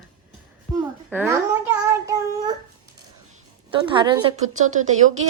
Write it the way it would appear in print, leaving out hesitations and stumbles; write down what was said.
엄마, 응? 나머지 또 다른 색 붙여도 돼. 여기.